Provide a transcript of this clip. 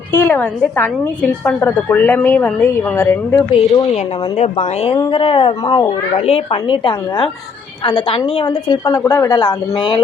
தொட்டியில் வந்து தண்ணி ஃபில் பண்ணுறதுக்குள்ளமே வந்து இவங்க ரெண்டு பேரும் என்னை வந்து பயங்கரமாக ஒரு வழி பண்ணிட்டாங்க. அந்த தண்ணியை வந்து ஃபில் பண்ணக்கூட விடலை. அந்த மேலே.